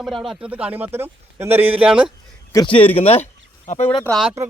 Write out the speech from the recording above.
അവിടെ അറ്റത്ത് കണിമത്തനും എന്ന രീതിയിലാണ് കൃഷി ചെയ്തിരിക്കുന്നത്. അപ്പോൾ ഇവിടെ ട്രാക്ടർ.